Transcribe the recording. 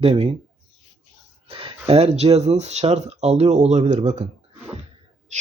Demeyin. Eğer cihazınız şarj alıyor olabilir, bakın.